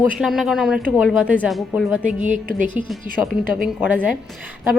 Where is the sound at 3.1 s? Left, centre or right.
Centre.